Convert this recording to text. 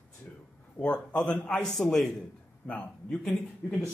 to, or of an isolated mountain. You can